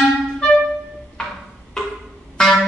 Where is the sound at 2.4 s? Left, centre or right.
Centre.